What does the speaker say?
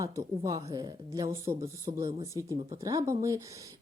Уваги для особи з особливими освітніми потребами.